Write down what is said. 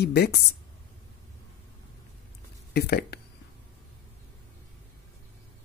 Seebeck's effect.